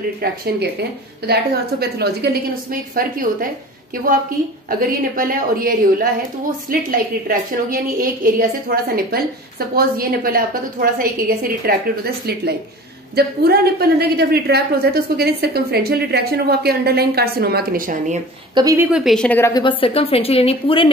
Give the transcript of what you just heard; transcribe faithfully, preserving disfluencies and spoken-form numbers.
Retraction कहते हैं, तो that is also pathological. लेकिन उसमें एक फर्क ये होता है कि वो आपकी अगर ये निपल है और ये एरियोला है तो वो slit like retraction होगी, यानी एक एरिया से थोड़ा सा निपल, सपोज ये निपल है आपका तो थोड़ा सा एक एरिया से रिट्रैक्टेड होता है स्लिट लाइक। जब पूरा निपल अंदर की तरफ रिट्रैक्ट होता है तो उसको कहते हैं सर्कमफ्रेंशियल रिट्रैक्शन, और वो आपके अंडरलाइंग कार्सिनोमा की निशानी है। कभी भी कोई पेशेंट अगर आपके पास सर्कमफ्रेंशियल यानी पूरे।